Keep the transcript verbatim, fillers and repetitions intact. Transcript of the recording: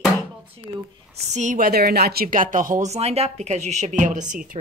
Able to see whether or not you've got the holes lined up, because you should be able to see through.